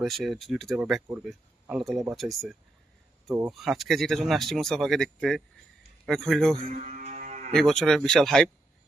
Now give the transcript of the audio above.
সে ডিউটিতে আবার ব্যাক করবে। আল্লাহ তাআলা বাঁচাইছে। তো আজকে যেটার জন্য আসছি মুসাফাকে দেখতে, এক হইলো এই বছরের বিশাল হাইপ।